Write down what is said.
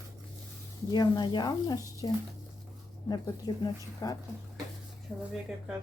Є в наявності, не потрібно чекати. Чоловік якраз.